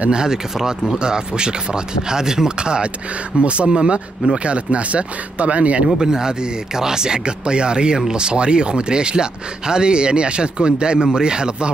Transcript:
ان هذه الكفرات عفوا، وش الكفرات؟ هذه المقاعد مصممه من وكالة ناسا. طبعا يعني مو بان هذه كراسي حق الطيارين الصواريخ ومدري إيش، لا، هذه يعني عشان تكون دائما مريحه للظهر.